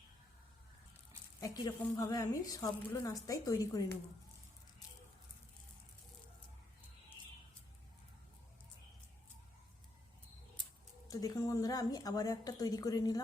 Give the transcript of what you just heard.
একই রকমভাবে আমি সবগুলো নাস্তাই তৈরি করে নেব। তো দেখুন বন্ধুরা, আমি আবার একটা তৈরি করে নিলাম।